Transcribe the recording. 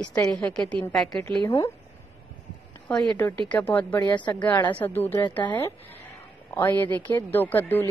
इस तरीके के 3 पैकेट ली हूँ। और ये डोटी का बहुत बढ़िया सा गाढ़ा सा दूध रहता है। और ये देखिए 2 कद्दू।